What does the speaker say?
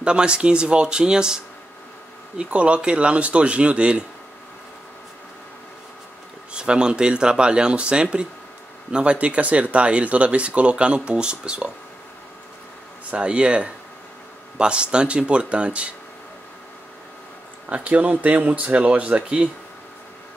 Dá mais 15 voltinhas e coloca ele lá no estojinho dele. Você vai manter ele trabalhando sempre, não vai ter que acertar ele toda vez que colocar no pulso, pessoal. Isso aí é bastante importante. Aqui eu não tenho muitos relógios aqui.